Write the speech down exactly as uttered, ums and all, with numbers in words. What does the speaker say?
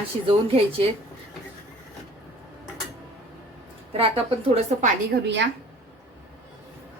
शिजवून घ्यायचे. तर आता आपण थोडंसं पाणी घालूया.